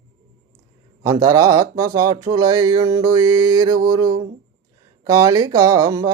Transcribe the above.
Antaratma సాక్షులయ్యుండు ఈరువురు Kalikamba.